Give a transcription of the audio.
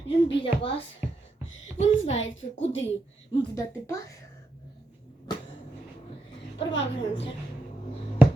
Він біля вас. Ви не знаєте, куди йому дати пас. Продовжуємося.